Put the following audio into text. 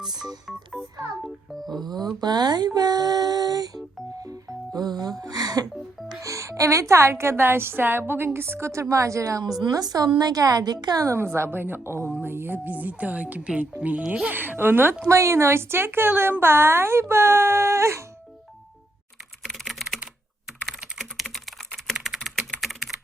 Oh, bye bye. Oh. Evet arkadaşlar, bugünkü scooter maceramızın da sonuna geldik. Kanalımıza abone olmayı, bizi takip etmeyi unutmayın. Hoşçakalın. Bye bye.